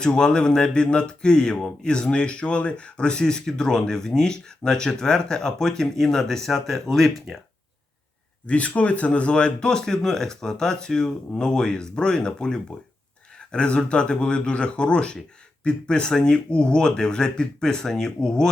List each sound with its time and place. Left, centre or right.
0.0 s speech: centre
8.4 s speech: left; by 18.4 s centre